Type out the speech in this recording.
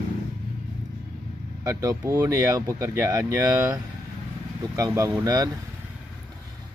Ataupun yang pekerjaannya tukang bangunan.